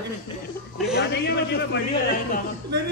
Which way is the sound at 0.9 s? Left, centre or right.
Left.